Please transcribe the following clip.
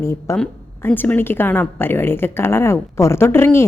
ഇനിയിപ്പം 5 മണിക്ക് കാണാം, പരിപാടിയൊക്കെ കളറാവും. പുറത്തോട്ടിറങ്ങി.